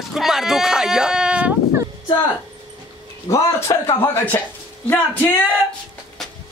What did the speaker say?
कुमार दुखाइया। चल घर छोड़ के भगै छै। यहाँ थी।